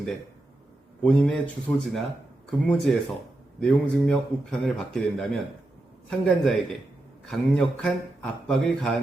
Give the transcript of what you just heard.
본인의 주소지나 근무지에서 내용증명 우편을 받게 된다면 상간자에게 강력한 압박을 가하는.